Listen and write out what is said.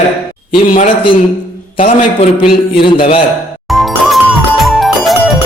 இம்மடத்தின் தலைமை பொறுப்பில் இருந்தவர்.